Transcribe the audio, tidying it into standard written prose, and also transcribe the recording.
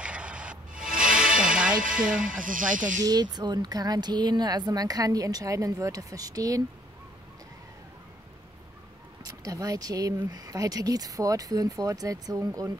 Давайте, also weiter geht's und Quarantäne, also man kann die entscheidenden Wörter verstehen. Давайте eben, weiter geht's, fortführen, Fortsetzung und